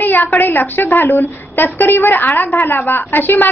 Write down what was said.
याकडे लक्ष घालून तस्करीवर आळा घालावा अशी.